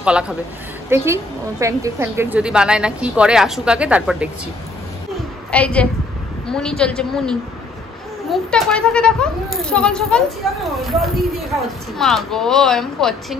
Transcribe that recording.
কলা খাবে। দেখি প্যানকেক ফ্যানকেক যদি বানায় না কি করে, আসুক আগে তারপর দেখছি। এই যে মুনি চলছে, মুনি মুখটা করে থাকে দেখো সকাল সকাল। মা গো, আমি করছি।